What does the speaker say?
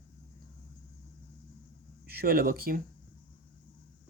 Şöyle bakayım.